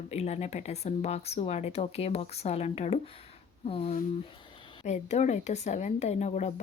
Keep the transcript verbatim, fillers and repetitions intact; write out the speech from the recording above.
ఇలానే పెట్టేస్తాను బాక్స్. వాడైతే ఒకే బాక్స్ చాలంటాడు. పెద్దోడైతే సెవెంత్ అయినా కూడా.